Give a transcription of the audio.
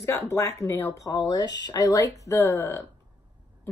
She's got black nail polish. I like the